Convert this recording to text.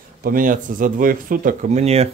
Поменяться за двоих суток. Мне.